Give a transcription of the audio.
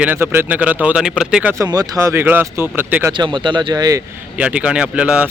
घेण्याचा प्रयत्न करत आहोत आणि प्रत्येकाचं मत हा वेगळा असतो. प्रत्येकाच्या मताला जे आहे या ठिकाणी आपल्याला.